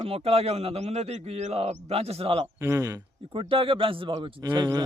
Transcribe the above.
మొక్కలాగే ఉంది. అంతకుముందు అయితే ఇలా బ్రాంచెస్ రాలా, ఈ కొట్టాక బ్రాంచెస్ బాగా వచ్చింది.